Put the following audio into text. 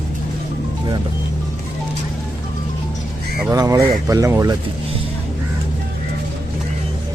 ഇത് കണ്ടോ? അപ്പോൾ നമ്മൾ കപ്പലിന്റെ മുകളിലെത്തി.